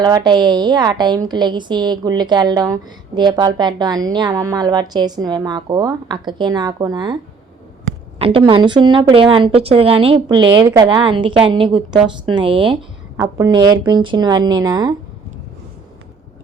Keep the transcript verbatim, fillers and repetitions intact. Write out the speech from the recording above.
అలవాటు అయ్యాయి. ఆ టైంకి లెగిసి గుళ్ళకి వెళ్ళడం, దీపాలు పెట్టడం అన్నీ అమ్మమ్మ అలవాటు చేసినవే మాకు, అక్కకి నాకునా. అంటే మనిషి ఉన్నప్పుడు ఏం అనిపించదు కానీ ఇప్పుడు లేదు కదా, అందుకే అన్నీ గుర్తొస్తున్నాయి అప్పుడు నేర్పించినవన్నీనా.